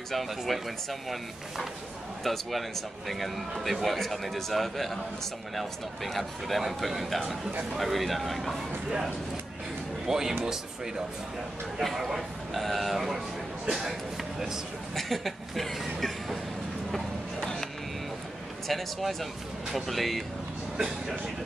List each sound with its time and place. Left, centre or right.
0.1 s a man's voice: centre
2.2 s a man's voice: centre
10.0 s speech: centre
11.8 s a man's voice: centre
13.7 s a sound: centre
15.0 s a man's voice: centre
16.9 s a sound: centre
18.7 s a man's voice: centre
20.7 s speech: right